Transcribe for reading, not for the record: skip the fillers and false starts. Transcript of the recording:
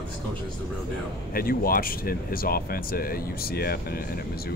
This coach is the real deal. Had you watched his offense at UCF and at Mizzou?